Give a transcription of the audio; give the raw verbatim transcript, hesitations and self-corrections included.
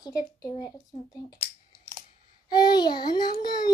He did do it or something. Oh yeah, and I'm gonna.